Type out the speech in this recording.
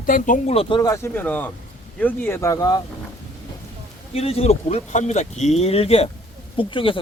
일단 동굴로 들어가시면은 여기에다가 이런 식으로 굴을 팝니다. 길게 북쪽에서.